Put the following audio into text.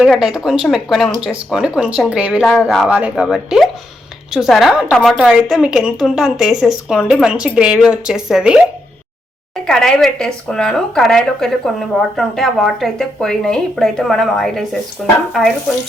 ఉల్లిగడ్డ అయితే కొంచెం ఎక్కువనే ఉంచేసుకోండి, కొంచెం గ్రేవీలాగా కావాలి కాబట్టి. చూసారా, టమాటో అయితే మీకు ఎంత ఉంటే అంత వేసేసుకోండి, మంచి గ్రేవీ వచ్చేస్తుంది. కడాయి పెట్టేసుకున్నాను. కడాయిలోకి వెళ్ళి కొన్ని వాటర్ ఉంటాయి, ఆ వాటర్ అయితే పోయినాయి. ఇప్పుడైతే మనం ఆయిల్ వేసేసుకుందాం. ఆయిల్ కొంచెం